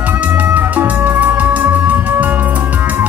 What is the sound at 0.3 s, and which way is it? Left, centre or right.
Music, right.